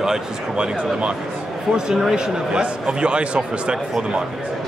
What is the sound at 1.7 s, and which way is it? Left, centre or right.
Speech, centre.